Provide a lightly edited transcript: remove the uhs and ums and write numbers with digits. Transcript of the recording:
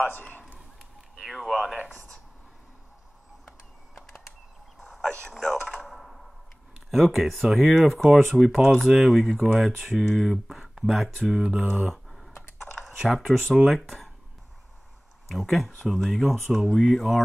You are next. I should know. Okay, so here, of course, we pause it. We could go ahead to back to the chapter select. Okay, so there you go. So we are